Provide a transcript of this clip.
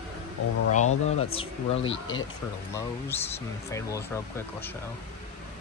Overall, though, that's really it for the lows. Some inflatables real quick, I'll show.